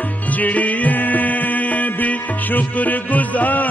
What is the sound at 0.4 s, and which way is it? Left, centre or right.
Music, left.